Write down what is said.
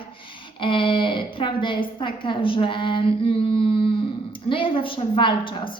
Prawda jest taka, że no ja zawsze walczę o